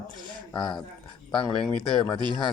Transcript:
ตั้ง range มิเตอร์มาที่